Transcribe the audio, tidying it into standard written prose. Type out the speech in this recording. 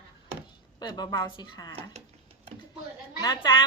เปิดเบาๆสิคะ เปิดแล้ว นะจ๊ะ